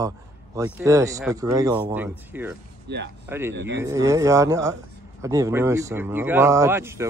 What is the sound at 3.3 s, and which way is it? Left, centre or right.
Speech, centre.